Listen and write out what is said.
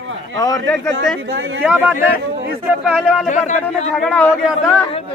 और देख सकते हैं क्या बात है, इसके पहले वाले बर्थडे में झगड़ा हो गया था।